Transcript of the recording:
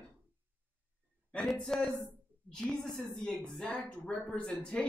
And it says Jesus is the exact representation.